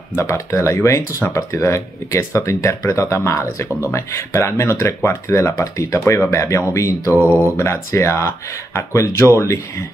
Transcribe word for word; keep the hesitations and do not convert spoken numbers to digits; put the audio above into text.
Da parte della Juventus, una partita che è stata interpretata male secondo me per almeno tre quarti della partita. Poi vabbè, abbiamo vinto grazie a, a quel jolly.